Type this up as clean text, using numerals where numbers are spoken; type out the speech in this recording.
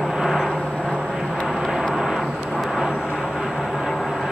(no speech)